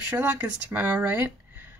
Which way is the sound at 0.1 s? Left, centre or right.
Right.